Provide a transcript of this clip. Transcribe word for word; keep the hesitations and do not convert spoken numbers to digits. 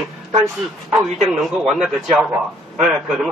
但是不一定能够玩那个教法，哎，可能。